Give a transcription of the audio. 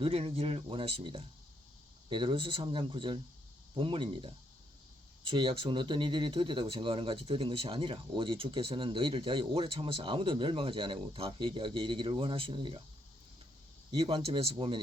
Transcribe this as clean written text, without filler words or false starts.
누리기를 원하십니다. 베드로후서 3장 9절 본문입니다. 주의 약속은 어떤 이들이 더디다고 생각하는 같이 더딘 것이 아니라 오직 주께서는 너희를 대하여 오래 참아서 아무도 멸망하지 않고 다 회개하게 이르기를 원하시느니라. 이 관점에서 보면